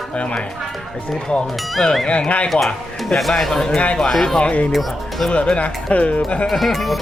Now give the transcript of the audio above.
ไปทำไม ไปซื้อทองเลย เออง่ายกว่า อยากได้ตอนนี้ง่ายกว่า ซื้อทองเองดีกว่า ซื้อเบื่อด้วยนะ เออ